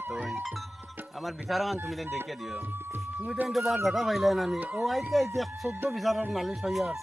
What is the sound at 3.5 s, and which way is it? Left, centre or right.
Speech, centre.